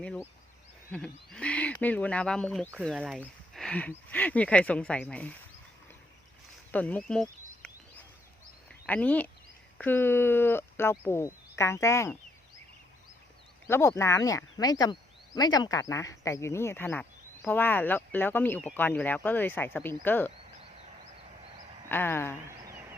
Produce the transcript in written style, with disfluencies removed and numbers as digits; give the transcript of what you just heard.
ไม่รู้ ไม่รู้นะว่ามุกมุกคืออะไร มีใครสงสัยไหมต้นมุกมุก อันนี้คือเราปลูกกลางแจ้ง ระบบน้ำเนี่ยไม่จำกัดนะ แต่อยู่นี่ถนัด เพราะว่าแล้วก็มีอุปกรณ์อยู่แล้วก็เลยใส่สปริงเกอร์